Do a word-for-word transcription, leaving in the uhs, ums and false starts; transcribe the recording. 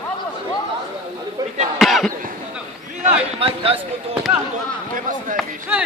Mike Tyson botou, botou mesmo assim na revista.